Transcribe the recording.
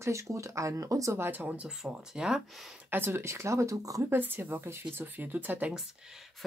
Gut an und so weiter und so fort, ja. Also ich glaube, du grübelst hier wirklich viel zu viel. Du zerdenkst.